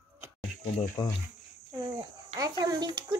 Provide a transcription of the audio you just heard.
Kobol ko. Asam biscuit.